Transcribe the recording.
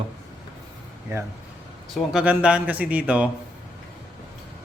Yan. So ang kagandahan kasi dito,